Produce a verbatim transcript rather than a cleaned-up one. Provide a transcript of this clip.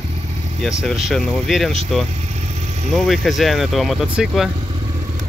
Я совершенно уверен, что новый хозяин этого мотоцикла.